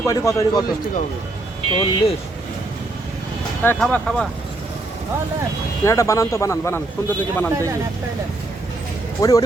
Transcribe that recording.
কত? কত? 40 টাকা হবে। 40। হ্যাঁ, খাবা খাবা। এটা বানান তো, বানান বানান, সুন্দর দেখে বানান দেখি। ওটি।